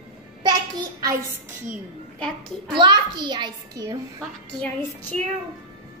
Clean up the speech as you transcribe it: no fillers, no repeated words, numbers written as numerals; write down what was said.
Becky Ice Cube. Becky Blocky Ice Cube. Blocky Ice Cube.